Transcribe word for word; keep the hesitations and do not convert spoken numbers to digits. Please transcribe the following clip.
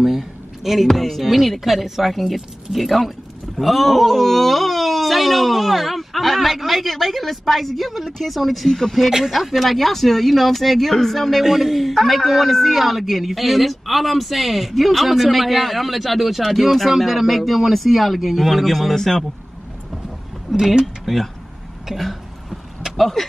Man. Anything. You know what I'm saying? We need to cut it so I can get get going. Oh. Say no more. I'm, I'm out. Uh, make, make it make it a little spicy. Give them a little kiss on the cheek or peck. I feel like y'all should, you know what I'm saying? Give them something they want to make them want to see y'all again. You feel me? Hey, that's all I'm saying. I'm Give them something to make y'all. I'm gonna let y'all do what y'all do. Give them something that'll make them want to see y'all again. You, you want to give them a little sample? Yeah. Yeah. Okay. Oh.